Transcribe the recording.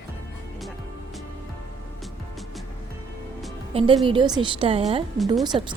എൻ്റെ വീഡിയോസ് ഇഷ്ടമായാൽ do subscribe.